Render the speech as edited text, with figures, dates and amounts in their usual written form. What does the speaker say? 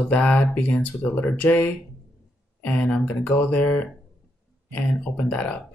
That begins with the letter J, and I'm going to go there and open that up.